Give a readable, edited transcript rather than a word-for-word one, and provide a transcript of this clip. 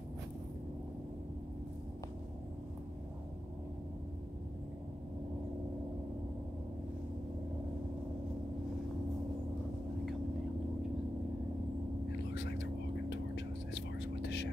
Are they coming down towards us? It looks like they're walking towards us as far as what the shadow.